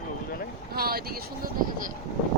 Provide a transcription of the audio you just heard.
হ্যাঁ, এদিকে সুন্দর দেখা যায়।